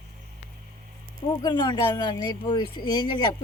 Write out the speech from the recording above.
പൂക്കുന്നുണ്ടാന്ന് പറഞ്ഞാൽ ഇപ്പോൾ ഇതിന്റെ ചപ്പ്.